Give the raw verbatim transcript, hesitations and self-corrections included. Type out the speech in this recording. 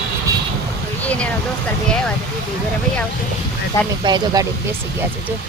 તો એને એનો દોસ્તાર બે આવ્યા છે, બે ઘરે વહી આવશે. અને ધાર્મિક ભાઈ જો ગાડી બેસી ગયા છે જો.